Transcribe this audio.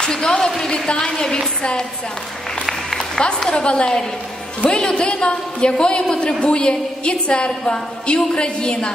Чудове привітання від серця. Пасторе Валерій, ви людина, якої потребує і церква, і Україна.